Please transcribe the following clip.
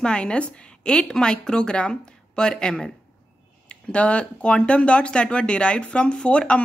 Minus 8 microgram per ml. The quantum dots that were derived from 4